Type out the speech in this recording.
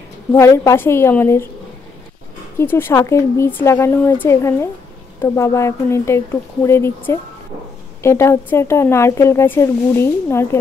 ঘরের পাশেই আমাদের কিছু শাকের বীজ লাগানো হয়েছে এখানে। তো বাবা এখন এটা একটু খুঁড়ে দিচ্ছে। এটা হচ্ছে একটা নারকেল গাছের গুঁড়ি, নারকেল।